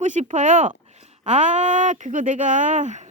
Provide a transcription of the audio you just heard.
싶어요. 아, 그거 내가.